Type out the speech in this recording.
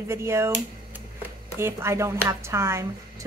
Video if I don't have time to.